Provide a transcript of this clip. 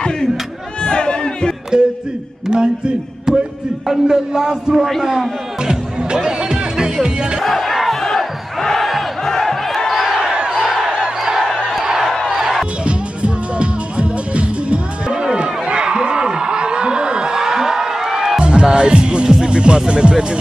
17, 18, 19, 20, and the last runner. And it's good to see people are celebrating.